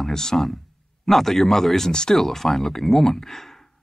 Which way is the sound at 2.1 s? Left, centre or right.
Centre.